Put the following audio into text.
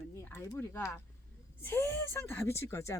언니 아이보리가 세상 다 비칠 것 같지.